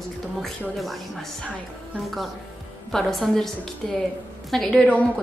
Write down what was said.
ずっと目標ではあります。はい。なんかやっぱロサンゼルス来て、なんかいろいろ思う。